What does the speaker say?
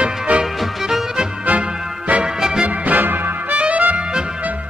(no speech)